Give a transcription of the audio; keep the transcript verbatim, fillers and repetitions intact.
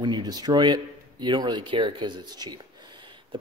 When you destroy it, you don't really care 'cause it's cheap. The